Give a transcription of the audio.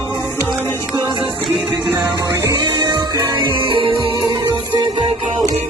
Сонечко засвітить на моїй Україні, розцвіте калина.